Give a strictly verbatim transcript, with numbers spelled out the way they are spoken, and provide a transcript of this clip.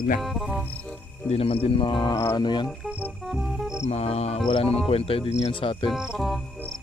Na. Hindi naman din maano yan. Ma wala namang kwenta din yan sa atin.